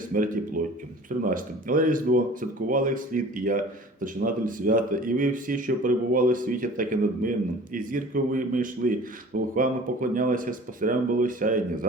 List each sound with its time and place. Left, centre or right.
0.1 s speech: right